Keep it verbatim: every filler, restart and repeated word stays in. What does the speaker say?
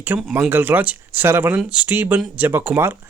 Mangalraj, Saravanan, Stephen Jebakumar.